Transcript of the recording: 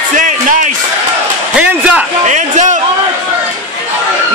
That's it. Nice. Hands up. Hands up.